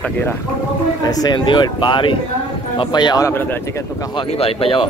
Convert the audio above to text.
Aquí era. Encendió el party. Vamos para allá ahora, espérate, chequea estos cajos aquí para ir para allá abajo.